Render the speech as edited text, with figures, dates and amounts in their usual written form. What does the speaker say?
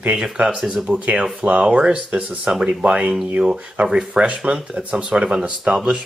Page of Cups is a bouquet of flowers. This is somebody buying you a refreshment at some sort of an establishment.